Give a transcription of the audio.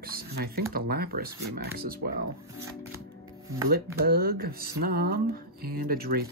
And I think the Lapras VMAX as well. Blipbug, Snom, and a Drape.